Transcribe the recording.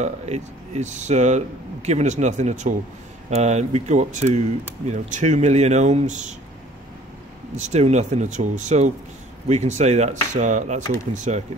It's given us nothing at all. We go up to 2 million ohms, still nothing at all. So we can say that's open circuit.